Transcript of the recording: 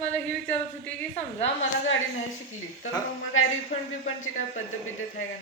मला ही विचारत होती की समजा मला गाडी नाही शिकली तर मग काय रिफंड बिफंडची काय पद्धत बिद्धत आहे का?